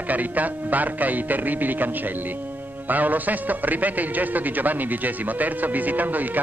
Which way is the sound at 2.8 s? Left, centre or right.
Right.